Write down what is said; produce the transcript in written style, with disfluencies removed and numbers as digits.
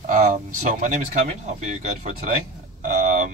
So my name is Kamil. I'll be your guide for today.